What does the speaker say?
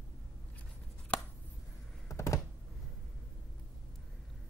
(no speech)